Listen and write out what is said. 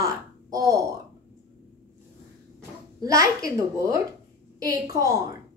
Or. Like in the word acorn.